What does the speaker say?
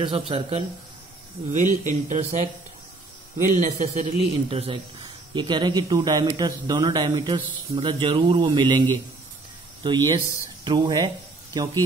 Of circle will intersect, will necessarily intersect. ये कह रहे हैं कि टू डायमीटर्स, दोनों डायमीटर्स मतलब जरूर वो मिलेंगे, तो यस ट्रू है, क्योंकि।